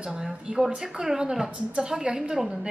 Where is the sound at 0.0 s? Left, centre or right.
Centre.